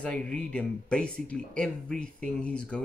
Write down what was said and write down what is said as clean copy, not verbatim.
I read him, basically everything he's going